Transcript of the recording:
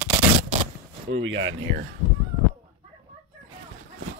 What do we got in here?